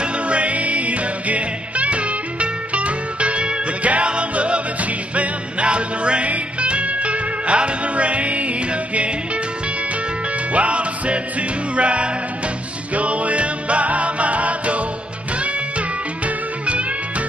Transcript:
In the rain again. The gal I'm loving, she's been out in the rain, out in the rain again. While I'm set to ride, she's going by my door.